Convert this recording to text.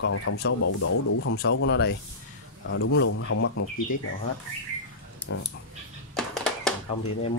Còn thông số bộ đổ đủ thông số của nó đây, đúng luôn, không mất một chi tiết nào hết. Không thì anh em.